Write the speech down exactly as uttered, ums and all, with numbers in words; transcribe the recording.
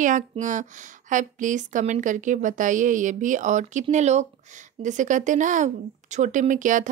या है, please comment करके बताइए ये भी। और कितने लोग जैसे कहते हैं ना छोटे में क्या था।